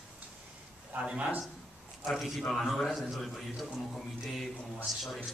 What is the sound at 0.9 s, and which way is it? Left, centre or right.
Speech, right.